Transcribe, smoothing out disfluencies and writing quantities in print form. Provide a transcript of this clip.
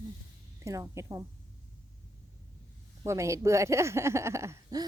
พี่น้องเห็ดหอม ว่าแม่นเห็ดเบื่อเด้อ